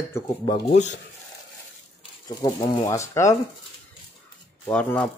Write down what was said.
Cukup bagus, cukup memuaskan. Warna.